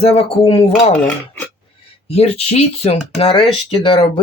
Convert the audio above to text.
Завакуумувала. Гірчицю нарешті доробила.